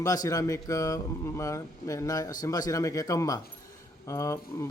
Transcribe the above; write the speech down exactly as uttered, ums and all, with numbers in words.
Simba ceramic અ, ના Simba ceramic એકમમાં અ,